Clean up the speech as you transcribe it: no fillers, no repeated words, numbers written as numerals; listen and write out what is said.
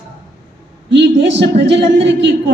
ఈ దేశ ప్రజలందరికీ.